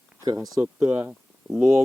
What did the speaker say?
Красота! Лов.